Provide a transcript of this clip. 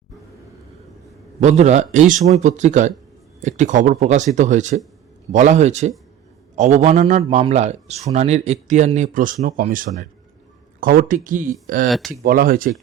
বন্ধুরা, এই সময় পত্রিকায় একটি খবর প্রকাশিত হয়েছে। বলা হয়েছে, অবমাননার মামলায় শুনানির এখতিয়ার নিয়ে প্রশ্ন কমিশনের। খবরটি কি ঠিক বলা হয়েছে।